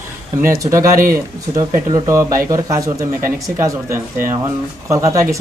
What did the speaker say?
এমনি ছোটো গাড়ি, ছোটো পেট্রোল অটো, বাইকর কাজ করতেন, মেকানিক্সের কাজ করতেন। তে এখন কলকাতা গেছে।